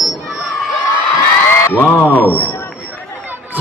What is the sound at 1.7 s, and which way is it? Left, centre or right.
Speech, left.